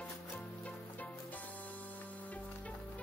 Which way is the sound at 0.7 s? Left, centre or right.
Left.